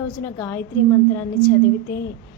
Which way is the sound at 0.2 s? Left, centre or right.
Centre.